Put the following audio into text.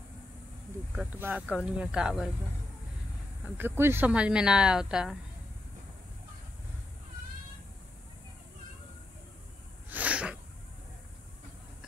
दिक्कत बा कौनी का भइल बा, हमके कुछ समझ में ना आवता।